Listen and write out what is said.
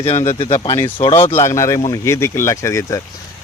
त्याच्यानंतर तिथं पाणी सोडावंच लागणार आहे, म्हणून हे देखील लक्षात घ्यायचं.